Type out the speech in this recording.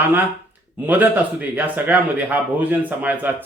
मदत असू दे, या सगळ्यामध्ये हा बहुजन समाजाचा.